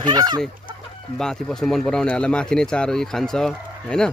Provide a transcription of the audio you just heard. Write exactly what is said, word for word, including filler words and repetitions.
माथि बस्ने माथि बस्नु मन पराउनेहरूलाई माथि नै चारो खान्छ होइन।